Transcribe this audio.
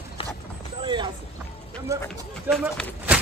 Chale yase. Chame. Chame.